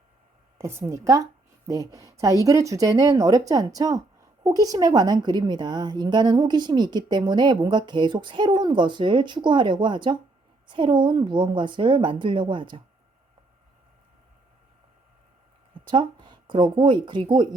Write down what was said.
됐습니까? 네. 자, 이 글의 주제는 어렵지 않죠? 호기심에 관한 글입니다. 인간은 호기심이 있기 때문에 뭔가 계속 새로운 것을 추구하려고 하죠. 새로운 무언가를 만들려고 하죠. 그렇죠? 그리고